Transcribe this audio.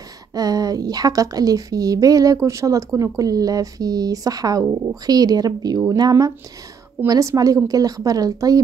يحقق اللي في بالك، وان شاء الله تكونوا كل في صحة وخير يا ربي ونعمة، وما نسمع لكم كل خبر الطيب.